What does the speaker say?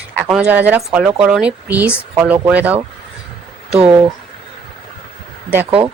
এখনও যারা যারা ফলো করোনি প্লিজ ফলো করে দাও। তো দেখো।